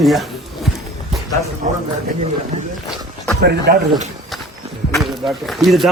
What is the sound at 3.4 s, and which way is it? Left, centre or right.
Speech, right.